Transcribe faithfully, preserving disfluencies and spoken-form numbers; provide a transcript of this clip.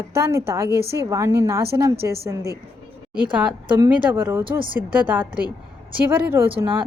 రక్తాన్ని తాగేసి వాణ్ణి నాశనం చేసింది. ఇక తొమ్మిదవ రోజు సిద్ధిదాత్రి. చివరి రోజున.